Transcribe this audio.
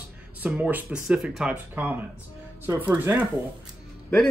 Some more specific types of comments. So for example, they didn't